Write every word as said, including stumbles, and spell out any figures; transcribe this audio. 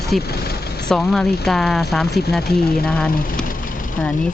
สิบสองนาฬิกาสามสิบนาทีนะคะนี่ ขณะนี้